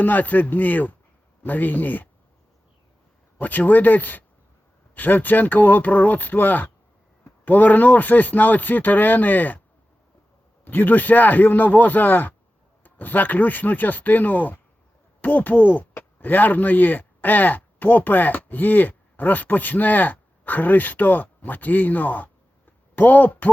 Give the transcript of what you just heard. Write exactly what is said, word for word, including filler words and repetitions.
Тринадцять днів на війні. Очевидець Шевченкового пророцтва, повернувшись на оці терени, дідуся гівновоза, заключну частину популярної епопеї розпочне хрестоматійно. Поп.